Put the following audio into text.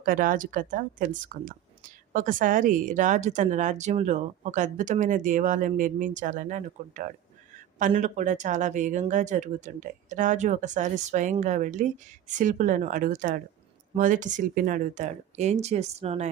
ఒక రాజు కథ తెలుసుకుందాం. ఒకసారి రాజు తన రాజ్యంలో ఒక అద్భుతమైన దేవాలయం నిర్మించాలని అనుకుంటాడు. పనులు కూడా చాలా వేగంగా జరుగుతుంటాయి. రాజు ఒకసారి స్వయంగా వెళ్ళి శిల్పులను అడుగుతాడు. మొదటి శిల్పిని అడుగుతాడు, ఏం చేస్తున్నావు?